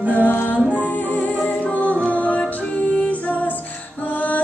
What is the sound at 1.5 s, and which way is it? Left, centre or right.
Music, left.